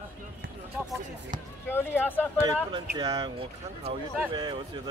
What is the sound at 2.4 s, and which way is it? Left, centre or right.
Speech, centre.